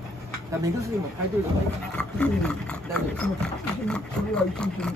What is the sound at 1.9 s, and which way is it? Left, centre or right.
Speech, centre.